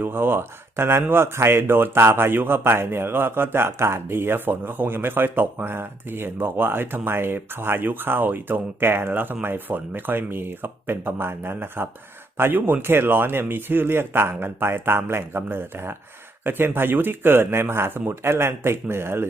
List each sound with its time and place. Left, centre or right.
0.0 s speech: right